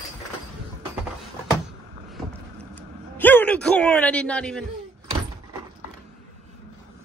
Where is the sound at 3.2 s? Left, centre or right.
Centre.